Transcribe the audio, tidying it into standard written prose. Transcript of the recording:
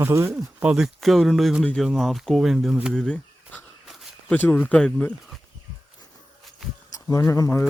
അത് പതുക്കെ ഉരുണ്ടുപോയിക്കൊണ്ടിരിക്കുകയായിരുന്നു ആർക്കോ വേണ്ടി എന്ന രീതിയിൽ. ഇപ്പം ഇച്ചിരി ഒഴുക്കായിട്ടുണ്ട്. അതങ്ങനെ മഴ.